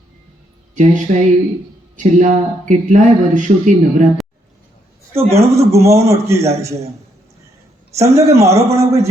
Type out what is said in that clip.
જયેશભાઈ છેલ્લા કેટલાય વર્ષોથી નવરાત્રિ તો ઘણું બધું ગુમાવવાનું અટકી જાય છે. સમજો કે મારો પણ કોઈ.